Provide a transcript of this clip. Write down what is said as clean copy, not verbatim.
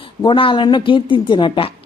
గుణాలను కీర్తించినట.